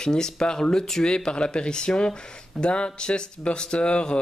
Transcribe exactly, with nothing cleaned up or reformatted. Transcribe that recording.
Finissent par le tuer par l'apparition d'un chestburster.